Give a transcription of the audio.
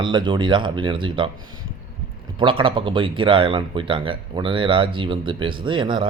நல்ல ஜோடிடா அப்படின்னு நினச்சிக்கிட்டான். புழக்கடை பக்கம் போய் கீரா ஆயலான்னு போயிட்டாங்க. உடனே ராஜி வந்து பேசுது. ஏன்னா.